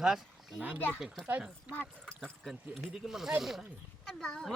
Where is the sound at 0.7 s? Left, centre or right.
Left.